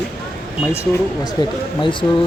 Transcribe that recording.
Mysuru Hosapete, Mysuru.